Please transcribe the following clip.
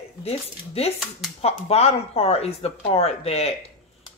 This bottom part is the part that